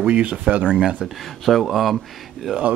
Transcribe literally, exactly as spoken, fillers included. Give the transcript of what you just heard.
We use a feathering method. So um, uh,